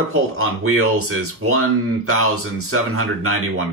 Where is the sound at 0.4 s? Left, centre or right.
Right.